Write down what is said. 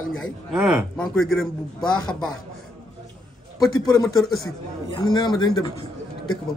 Ndiaye. Maa ngi koy gërëm bu baax a baax. Petit promoteur aussi. Nee na ma dañ dem dëkk ba.